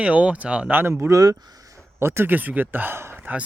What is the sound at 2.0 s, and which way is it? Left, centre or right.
Speech, right.